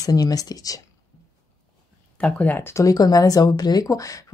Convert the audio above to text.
Sa njime stići. Tako da, eto, toliko od mene za ovu priliku.